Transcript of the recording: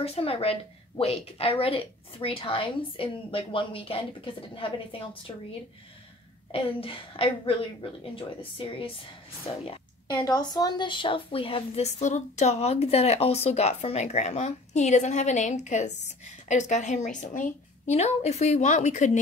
First time I read Wake, I read it 3 times in like one weekend because I didn't have anything else to read. And I really, really enjoy this series. So yeah. And also on this shelf, we have this little dog that I also got from my grandma. He doesn't have a name because I just got him recently. You know, if we want, we could name